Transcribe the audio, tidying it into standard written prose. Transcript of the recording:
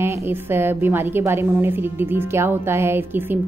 इस बीमारी के बारे में उन्होंने सीलिएक डिजीज़ क्या होता है, इसकी।